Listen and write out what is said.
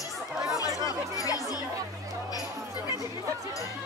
Crazy.